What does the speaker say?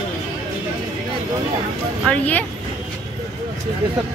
और ये?